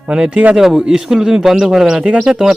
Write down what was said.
মানে ঠিক আছে বাবু, স্কুল তুমি বন্ধ করবে না, ঠিক আছে? তোমার।